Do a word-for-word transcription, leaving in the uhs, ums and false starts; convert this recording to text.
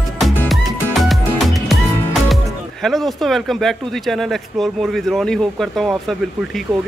Hello दोस्तों, welcome back to the channel explore more with Rony. Hope करता हूँ आप सब बिल्कुल ठीक होंगे।